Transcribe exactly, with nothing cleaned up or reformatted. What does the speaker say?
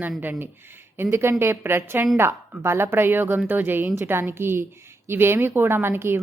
అంటండి. ఎందుకంటే ప్రచండ బల ప్రయోగంతో జయించటానికి ఇవేమీ కూడా మనకి.